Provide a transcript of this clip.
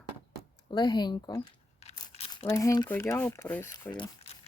Легенько. Легенько я оприскую.